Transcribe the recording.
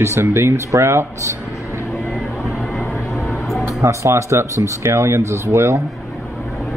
Some bean sprouts. I sliced up some scallions as well.